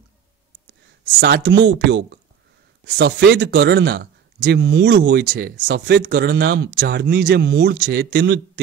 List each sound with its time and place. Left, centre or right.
1.2 s speech: right